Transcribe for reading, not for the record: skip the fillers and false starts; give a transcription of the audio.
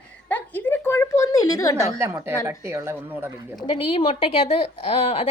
ഇതിന് കുഴപ്പമൊന്നുമില്ല. ഇത് കണ്ടോ, നല്ല മുട്ടയാ, കട്ടിയുള്ള ഒന്നുകൂടെ വലിയ. ഈ മുട്ടയ്ക്കകത്ത്.